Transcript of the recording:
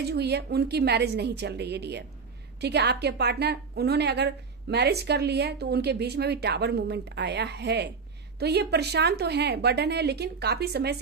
हुई है उनकी मैरिज नहीं चल रही है डियर, ठीक है। आपके पार्टनर उन्होंने अगर मैरिज कर ली है तो उनके बीच में भी टावर मूवमेंट आया है, तो ये परेशान तो है, बर्डन है, लेकिन काफी समय से।